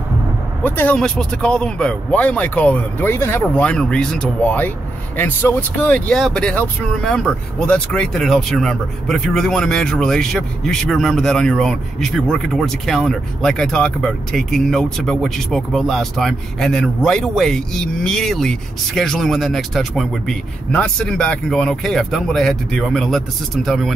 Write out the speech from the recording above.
What the hell am I supposed to call them about? Why am I calling them? Do I even have a rhyme and reason to why? And so it's good, yeah, but it helps me remember. Well, that's great that it helps you remember. But if you really want to manage a relationship, you should be remember that on your own. You should be working towards a calendar, like I talk about, taking notes about what you spoke about last time, and then right away, immediately scheduling when that next touch point would be. Not sitting back and going, okay, I've done what I had to do. I'm going to let the system tell me when